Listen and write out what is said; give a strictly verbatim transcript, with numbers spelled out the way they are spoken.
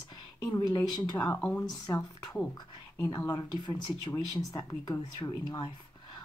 in relation to our own self-talk in a lot of different situations that we go through in life.